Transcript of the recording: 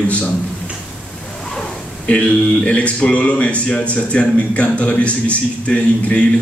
Usando. El ex pololo me decía: Sebastián, me encanta la pieza que hiciste, es increíble.